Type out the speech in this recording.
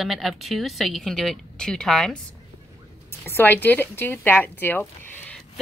Limit of 2, so you can do it 2 times. So I did do that deal.